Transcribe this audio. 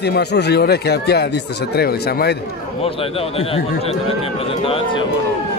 Imaš uživo neke, ja ti ja di ste se trebali sam, ajde. Možda je dao da ja često neke prezentacije, ono.